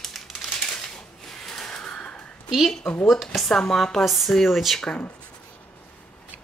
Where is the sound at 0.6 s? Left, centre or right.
Centre.